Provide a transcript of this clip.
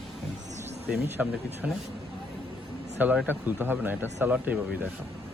সেমই সামনে পিছনে। সালোয়ারটা খুলতে হবে না, এটা সালোয়ারটা এভাবেই দেখাও।